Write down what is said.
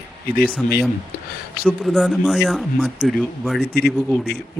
ഇതേസമയം സുപ്രധാനമായ മറ്റൊരു വഴിത്തിരിവ് കൂടി.